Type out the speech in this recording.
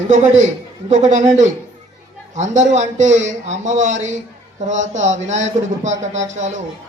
ఇంకొకటి అనండి. అందరూ అంటే అమ్మవారి తర్వాత వినాయకుడి కృపా కటాక్షాలు.